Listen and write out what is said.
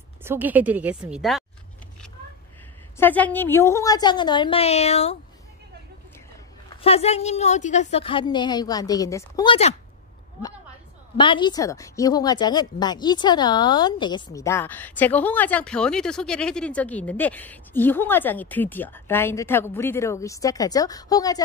소개해드리겠습니다. 사장님, 요 홍화장은 얼마예요? 사장님 어디 갔어? 갔네. 아이고 안 되겠네. 홍화장 12,000원. 이 홍화장은 12,000원 되겠습니다. 제가 홍화장 변이도 소개를 해드린 적이 있는데 이 홍화장이 드디어 라인을 타고 물이 들어오기 시작하죠. 홍화장.